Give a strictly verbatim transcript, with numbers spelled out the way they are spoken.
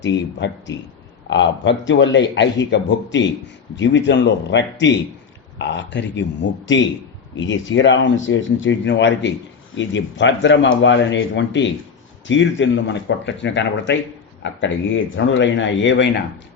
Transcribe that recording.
భక్తి, ఆ భక్తి వల్లే ఐహిక భుక్తి, జీవితంలో రక్తి, ఆఖరికి ముక్తి. ఇది శ్రీరాముని చేసిన చేసిన వారికి ఇది భద్రం అవ్వాలనేటువంటి తీరుతెన్నులు మనకు కొట్టచ్చిన కనబడతాయి. అక్కడ ఏ ధనులైనా ఏవైనా.